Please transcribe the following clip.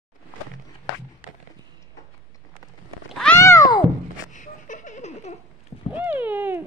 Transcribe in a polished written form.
Ow!